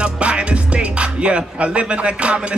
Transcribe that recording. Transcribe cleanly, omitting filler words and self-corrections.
A botanist state. Yeah, I live in a communist.